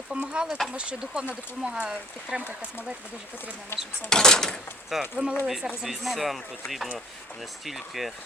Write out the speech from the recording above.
Допомагали, тому що духовна допомога, підтримка, якась молитва дуже потрібна нашим солдатам. Так, Ви молилися разом з ними? Бійцям потрібно не стільки.